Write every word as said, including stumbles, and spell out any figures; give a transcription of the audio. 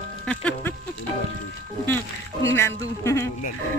Un nandú. Un nandú.